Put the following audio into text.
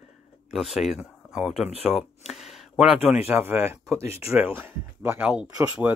You'll see how I've done. So what I've done is I've put this drill, black old trustworthy.